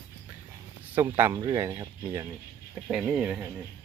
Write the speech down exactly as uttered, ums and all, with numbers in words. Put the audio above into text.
ส้มตำเรื่อยนะครับเมียนี่ตั้งแต่นี่นะฮะนี่